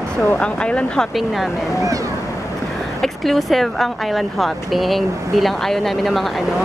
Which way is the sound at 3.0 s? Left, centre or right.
Centre.